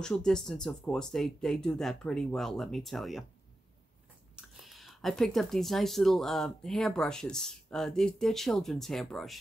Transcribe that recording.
Social distance, of course. They do that pretty well, let me tell you. I picked up these nice little hairbrushes. They're children's hairbrush.